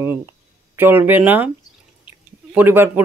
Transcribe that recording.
চলবে না। পরিবার।